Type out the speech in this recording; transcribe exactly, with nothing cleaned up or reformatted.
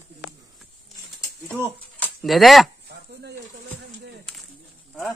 দে দে।